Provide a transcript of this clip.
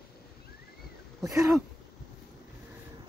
Look at him.